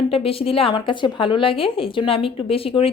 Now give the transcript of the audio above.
বেশি দিলে আমার কাছে ভালো লাগে, এই জন্য আমি একটু বেশি করে।